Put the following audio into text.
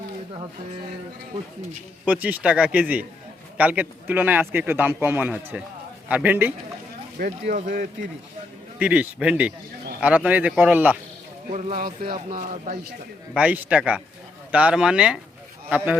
এটা হচ্ছে 25। 25 টাকা কেজি। কালকের তুলনায় আজকে একটু দাম কম মনে হচ্ছে। আর ভেন্ডি? ভেন্ডি আছে 30। 30 ভেন্ডি। আর আপনার এই যে করল্লা? করলা আছে আপনার 22 টাকা। 22 টাকা। তার মানে আপনার।